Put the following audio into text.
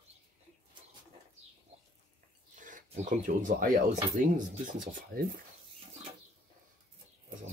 Dann kommt hier unser Ei aus dem Ring, das ist ein bisschen zerfallen. Was auch